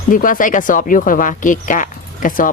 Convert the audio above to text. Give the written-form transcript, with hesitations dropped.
ดีกว่าใส่กระสอบอยู่ ข้อยว่าเกะกะกระสอบ